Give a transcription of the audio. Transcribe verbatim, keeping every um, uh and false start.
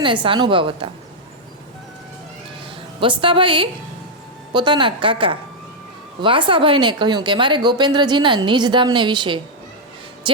ને સાનુભાવ હતા. વસ્તાભાઈએ પોતાના કાકા વાસાભાઈને કહ્યું કે મારે ગોપેન્દ્રજીના નિજધામને વિશે.